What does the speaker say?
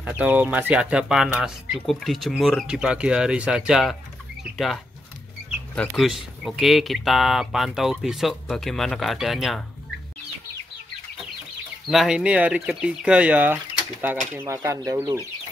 Atau masih ada panas, cukup dijemur di pagi hari saja sudah bagus. Oke, kita pantau besok bagaimana keadaannya. Nah, ini hari ketiga ya, kita kasih makan dahulu.